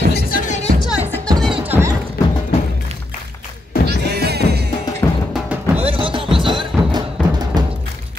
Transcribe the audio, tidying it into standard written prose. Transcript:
El sector derecho, a ver. A ver, otra más, a ver.